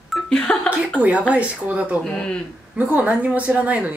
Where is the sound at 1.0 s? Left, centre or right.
Centre.